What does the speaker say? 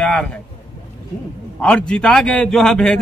तैयार है और जीता के जो है भेज।